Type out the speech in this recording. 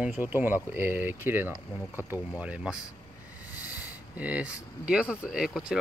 損傷等もなく、綺麗なものかと思われます。リアサス、こちら。